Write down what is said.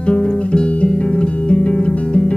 (no speech)